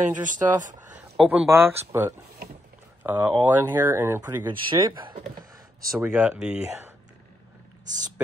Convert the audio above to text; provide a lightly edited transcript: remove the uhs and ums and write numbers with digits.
Ranger stuff. Open box, but all in here and in pretty good shape. So we got the